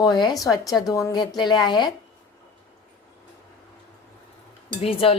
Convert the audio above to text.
पोहे स्वच्छ धुवून घेतलेले आहेत, भिजवले.